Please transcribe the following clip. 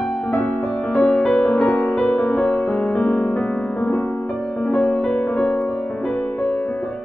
(no speech)